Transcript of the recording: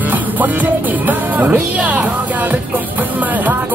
멋쟁이 말 리아. 너가 듣고픈 말 하고.